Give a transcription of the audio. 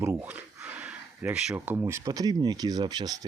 Брухт. Якщо комусь потрібні якісь запчастини,